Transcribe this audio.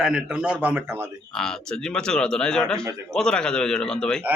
ডাইনেরটা নর, বামেরটা মাদি। আচ্ছা, ডিম বাচ্চা করা তো না এই জোড়াটা? ডিম বাচ্চা করা। কত রাখা যাবে জোড়া কত ভাই?